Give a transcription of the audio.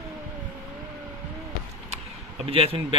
अभी जैस्मिन।